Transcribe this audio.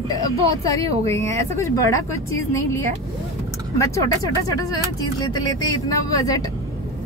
बहुत सारी हो गई हैं। ऐसा कुछ बड़ा कुछ चीज़ नहीं लिया है, बस छोटा छोटा छोटा छोटा चीज़ लेते लेते इतना बजट।